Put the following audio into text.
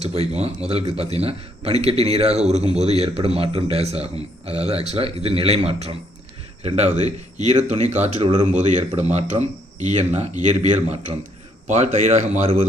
போய்க்குவோம். முதலுக்கு பார்த்தீங்கன்னா பனிக்கட்டி நீராக உருகும் போது ஏற்படும் மாற்றம் டேஸ் ஆகும். அதாவது ஆக்சுவலாக இது நிலை மாற்றம். ரெண்டாவது, ஈரத்துணி காற்றில் உலரும் போது ஏற்படும் மாற்றம் ஈஎன்னா இயற்பியல் மாற்றம். பால் தயிராக மாறுவது.